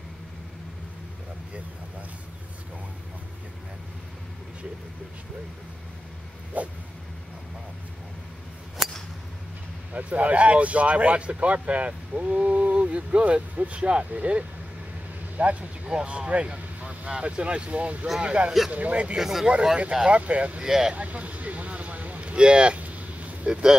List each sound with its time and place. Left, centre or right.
6.5 s dog: right
8.8 s scissors: centre
9.9 s speech: right
19.1 s speech: centre
20.1 s speech: right
20.6 s speech: centre
20.9 s vehicle: right
22.8 s a sound: right